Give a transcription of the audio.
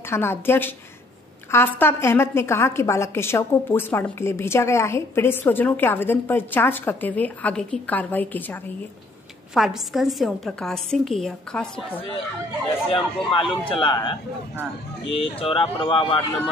थाना अध्यक्ष आफ्ताब अहमद ने कहा कि बालक के शव को पोस्टमार्टम के लिए भेजा गया है। पीड़ित स्वजनों के आवेदन पर जांच करते हुए आगे की कार्रवाई की जा रही है। फारबिसगंज से ओम प्रकाश सिंह की यह खास रिपोर्ट। जैसे हमको मालूम चला है कि चौरा प्रवाह वार्ड नंबर